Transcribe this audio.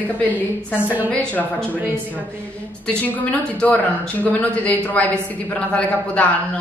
I capelli? Senza Sì, capelli ce la faccio compresi i benissimo. Capelli. Tutti i 5 minuti tornano, 5 minuti devi trovare i vestiti per Natale e Capodanno.